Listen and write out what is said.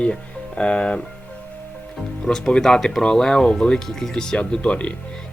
Розповідати про Алео великій кількості аудиторії.